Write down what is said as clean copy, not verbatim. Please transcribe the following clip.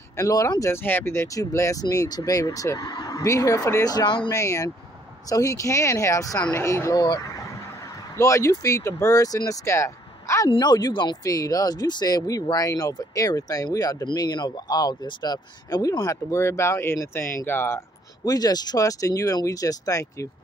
And Lord, I'm just happy that you blessed me to be able to be here for this young man so he can have something to eat, Lord. Lord, you feed the birds in the sky. I know you're going to feed us. You said we reign over everything. We are dominion over all this stuff. And we don't have to worry about anything, God. We just trust in you and we just thank you.